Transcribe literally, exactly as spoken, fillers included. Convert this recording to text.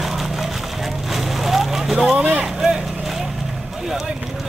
กิโลแม่